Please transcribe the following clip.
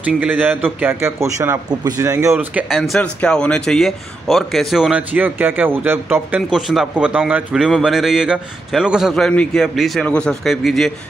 के लिए जाए तो क्या क्या क्वेश्चन आपको पूछे जाएंगे और उसके आंसर्स क्या होने चाहिए और कैसे होना चाहिए और क्या क्या हो जाए। टॉप 10 क्वेश्चन आपको बताऊंगा, इस वीडियो में बने रहिएगा। चैनल को सब्सक्राइब नहीं किया प्लीज़ चैनल को सब्सक्राइब कीजिए।